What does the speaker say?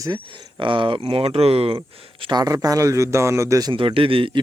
Motor starter panel చూద్దాం అన్న ఉద్దేశంతో ఇది.